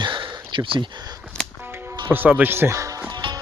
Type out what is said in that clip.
Чи в цій посадочці.